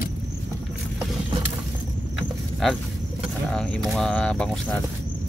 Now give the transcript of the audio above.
Nal, ano ang imo nga bangus, Nal?